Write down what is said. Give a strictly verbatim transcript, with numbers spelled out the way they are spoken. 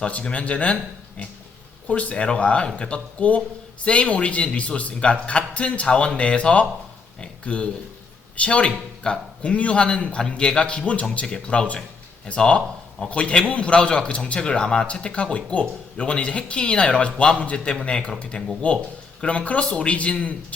그래서 지금 현재는 예, CORS 에러가 이렇게 떴고 same origin resource, 그러니까 같은 자원 내에서 예, 그 sharing, 그러니까 공유하는 관계가 기본 정책이에요, 브라우저에. 그래서 어, 거의 대부분 브라우저가 그 정책을 아마 채택하고 있고 요거는 이제 해킹이나 여러 가지 보안 문제 때문에 그렇게 된 거고, 그러면 cross origin.